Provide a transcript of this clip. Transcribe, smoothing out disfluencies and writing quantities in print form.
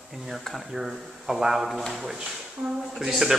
In your kind of your allowed language? Because you said they're